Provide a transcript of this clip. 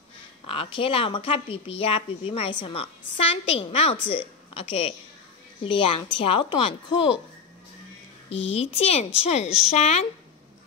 OK，来我们看 BB 呀，BB 买什么？三顶帽子，OK，两条短裤，一件衬衫。